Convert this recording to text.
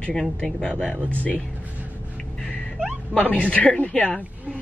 You're going to think about that. Let's see. Mommy's turn, yeah.